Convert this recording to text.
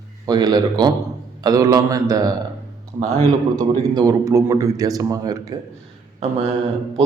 வகையில் இருக்கும். அதுவும் இல்லாமல் இந்த நாய்களை பொறுத்த வரைக்கும் இந்த ஒரு புழு மட்டும் வித்தியாசமாக இருக்குது. நம்ம.